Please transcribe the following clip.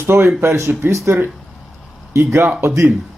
Використовуємо перший пристрій ІГА-1.